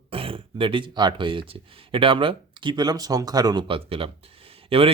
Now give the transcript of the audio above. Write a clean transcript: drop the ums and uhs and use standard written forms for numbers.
That is 8 হয়ে যাচ্ছে। এটা আমরা কি পেলাম? সংখ্যার অনুপাত পেলাম। এবারে।